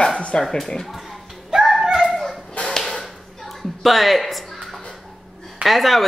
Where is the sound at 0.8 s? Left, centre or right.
Centre.